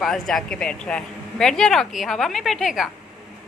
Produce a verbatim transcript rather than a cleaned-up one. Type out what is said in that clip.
पास जाके बैठ रहा है। बैठ जा रॉकी, हवा में बैठेगा।